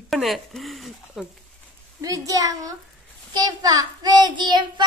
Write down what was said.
Ok. Vediamo che fa. Vedi, è.